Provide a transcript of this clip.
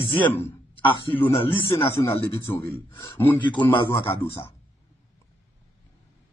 Sizyèm a filo nan Lycée National de Pétion-Ville. Moun ki konn Mazora ka di w sa.